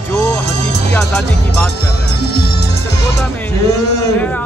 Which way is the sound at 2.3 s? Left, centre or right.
Left.